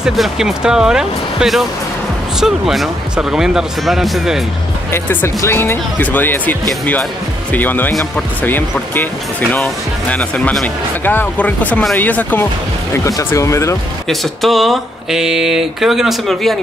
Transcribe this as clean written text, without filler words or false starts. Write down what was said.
De los que he mostrado ahora, pero súper bueno. Se recomienda reservar antes de venir. Este es el Kleine, que se podría decir que es mi bar. Así que cuando vengan, pórtese bien, porque o si no, me van a hacer mal a mí. Acá ocurren cosas maravillosas como encontrarse con Metro. Eso es todo. Creo que no se me olvida.